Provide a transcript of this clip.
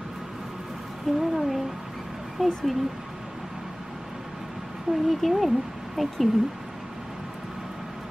Hey, little Ray. Hi, sweetie. What are you doing? Hi, cutie.